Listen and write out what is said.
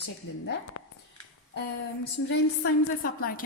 Şeklinde. Şimdi Reynolds sayımızı hesaplarken